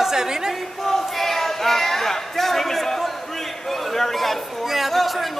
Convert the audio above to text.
Is that in it? Yeah, stream is up. We already got four. Yeah, but turn.